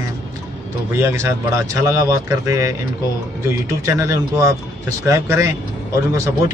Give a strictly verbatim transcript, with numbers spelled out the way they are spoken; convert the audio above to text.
तो भैया के साथ बड़ा अच्छा लगा बात करते हैं। इनको जो यूट्यूब चैनल है उनको आप सब्सक्राइब करें और उनको सपोर्ट।